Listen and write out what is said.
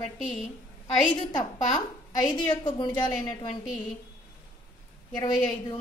కాబట్టి 5 తప్ప 5 యొక్క గుణిజాలైనటువంటి 25,